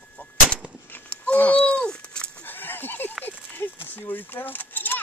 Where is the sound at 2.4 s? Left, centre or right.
Left.